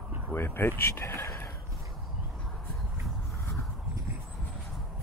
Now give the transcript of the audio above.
We're pitched.